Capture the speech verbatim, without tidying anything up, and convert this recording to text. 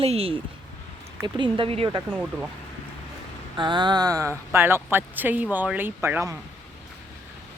எப்படி இந்த வீடியோ டக்குன்னு ஓட்டுருவோம். ஆ, பழம், பச்சை வாழை பழம்.